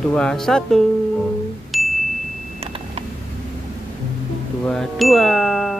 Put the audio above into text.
21, 22.